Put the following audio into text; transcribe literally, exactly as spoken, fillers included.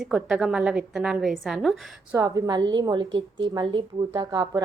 కొత్తగా మళ్ళీ విత్తనాలు వేశాను. సో అవి మళ్ళీ మొలకెత్తి మళ్ళీ పూత కాపు.